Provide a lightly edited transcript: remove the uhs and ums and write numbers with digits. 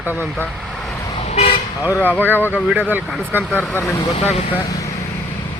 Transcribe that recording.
ಅಂತ. ಅವರು ಅವಾಗ ಅವಾಗ ವೀಡಿಯೋದಲ್ಲಿ ಕಾಣಿಸ್ಕೊಂತ ಇರ್ತಾರೆ, ನಿಮ್ಗೆ ಗೊತ್ತಾಗುತ್ತೆ.